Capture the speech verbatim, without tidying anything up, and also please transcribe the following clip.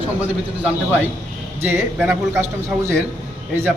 সংবাদের ভিত্তিতে জানতে পাই যে বেনাপোল কাস্টমস হাউসের এই যে।